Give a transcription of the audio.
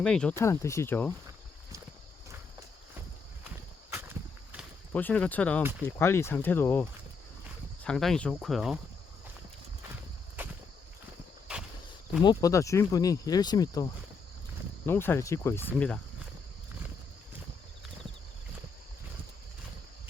상당히 좋다는 뜻이죠. 보시는 것처럼 이 관리 상태도 상당히 좋고요. 또 무엇보다 주인분이 열심히 또 농사를 짓고 있습니다.